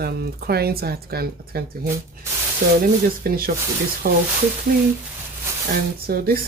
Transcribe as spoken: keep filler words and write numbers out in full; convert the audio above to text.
Um, crying, so I had to go and attend to him. So let me just finish up with this haul quickly. And so this.